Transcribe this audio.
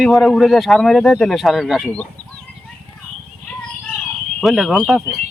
পরে উড়ে যায় সার মেরে দেয়, তাহলে সারের ঘাস হইব। বুঝলে জ্বলতাছে।